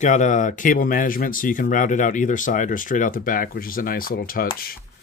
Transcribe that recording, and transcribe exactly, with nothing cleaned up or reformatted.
Got a cable management so you can route it out either side or straight out the back, which is a nice little touch.